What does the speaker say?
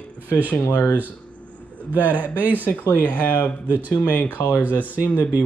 Fishing lures that basically have the two main colors that seem to be